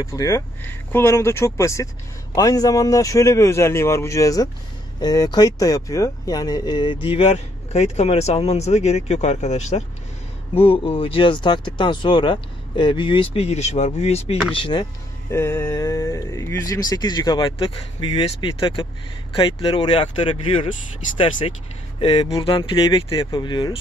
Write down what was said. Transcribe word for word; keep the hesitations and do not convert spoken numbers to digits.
Yapılıyor. Kullanımı da çok basit. Aynı zamanda şöyle bir özelliği var bu cihazın. E, kayıt da yapıyor. Yani e, D V R kayıt kamerası almanıza da gerek yok arkadaşlar. Bu e, cihazı taktıktan sonra e, bir U S B girişi var. Bu U S B girişine e, yüz yirmi sekiz gigabaytlık bir U S B takıp kayıtları oraya aktarabiliyoruz. İstersek e, buradan playback de yapabiliyoruz.